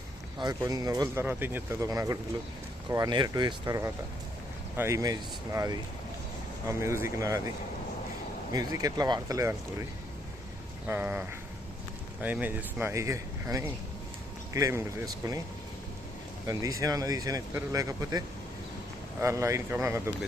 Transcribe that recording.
అది కొన్ని రోజుల తర్వాత ఏం చేస్తారు దొంగ నా కొడుకులు, ఒక 1 year 2 years తర్వాత ఆ ఇమేజ్ నాది, ఆ మ్యూజిక్ నాది, మ్యూజిక్ ఎట్లా వాడతలేదు అనుకోరి, ఆ ఇమేజెస్ నాయి అని క్లెయిమ్ చేసుకుని దాన్ని తీసేనన్నా తీసేన ఇస్తారు, లేకపోతే అలా ఇన్కమ్ అన్న దుబ్బే.